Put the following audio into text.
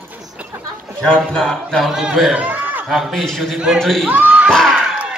Shot clock down to 12. Hakmi shooting for 3.